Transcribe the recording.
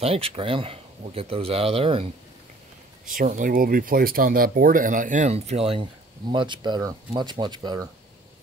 Thanks, Graham. We'll get those out of there and certainly will be placed on that board. And I am feeling much better, much, much better.